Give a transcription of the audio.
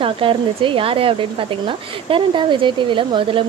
ஷாக்காக இருந்துச்சு. யார் அப்படின்னு பார்த்தீங்கன்னா, கரண்டாக விஜய் டிவியில் முதல்ல.